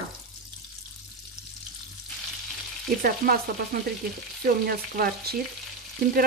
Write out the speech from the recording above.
Итак, масло, посмотрите, все у меня скворчит.